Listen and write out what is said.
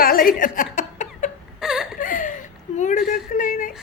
బాలయ్య. మూడు దక్కులైనాయి.